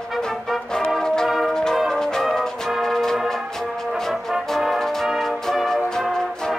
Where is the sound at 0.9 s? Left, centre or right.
Centre.